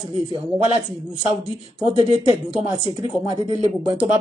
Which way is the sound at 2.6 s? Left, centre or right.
Centre.